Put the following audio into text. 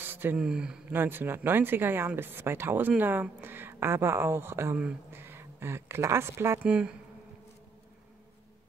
Den 1990er Jahren bis 2000er, aber auch Glasplatten.